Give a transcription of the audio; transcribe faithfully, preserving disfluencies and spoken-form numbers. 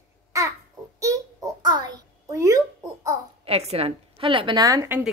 A و E و I و U و O. Excellent. هلا بنان عندك.